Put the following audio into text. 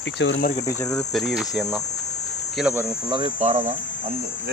குட்டிச்சவர் மாதிரி கட்டி வச்சிருக்கிறது பெரிய விஷயம்தான். கீழே பாருங்கள், ஃபுல்லாகவே பாறை தான். அந்த.